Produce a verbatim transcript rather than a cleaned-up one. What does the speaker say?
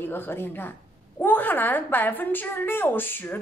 一个核电站。乌克兰百分之六十。